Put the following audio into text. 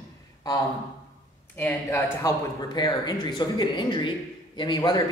And to help with repair or injury. So if you get an injury, I mean, whether it